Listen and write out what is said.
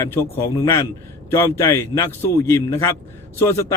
ชกของทางด้านจอมใจนักสู้ยิมนะครับ ส่วนสไต